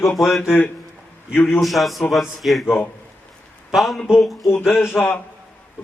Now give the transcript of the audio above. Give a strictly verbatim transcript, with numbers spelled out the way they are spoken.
Poety Juliusza Słowackiego. Pan Bóg uderza.